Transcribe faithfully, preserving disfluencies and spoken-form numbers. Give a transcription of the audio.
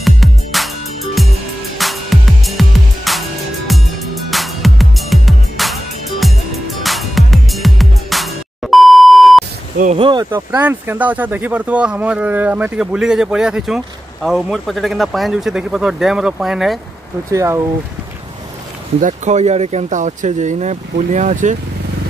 ଓହୋ, ତ ଫ୍ରେଣ୍ଡସ୍, କେନ୍ତା ଅଛ? ଦେଖିପାରୁଥିବ, ଆମର ଆମେ ଟିକେ ବୁଲିକେ ଯେ ପଳେଇ ଆସିଛୁଁ। ଆଉ ମୋର୍ ପଛରେ କେନ୍ତା ପାଏନ୍ ଯାଉଛେ ଦେଖିପାରୁଥିବ, ଡ୍ୟାମ୍ର ପାଏନ୍ ହେ ଅଛି। ଆଉ ଦେଖ, ଇଆଡ଼େ କେନ୍ତା ଅଛେ ଯେ ଇନେ ପୁଲିଆ ଅଛେ।